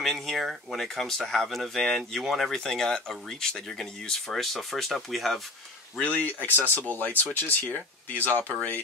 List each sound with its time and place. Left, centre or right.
0.0 s speech: centre
5.9 s speech: left
6.5 s speech: right
6.9 s speech: left